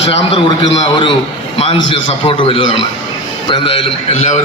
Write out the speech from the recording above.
ശാന്തർ കൊടുക്കുന്ന ഒരു മാനസിക സപ്പോർട്ട് വലുതാണ്. അപ്പം എന്തായാലും എല്ലാവരും.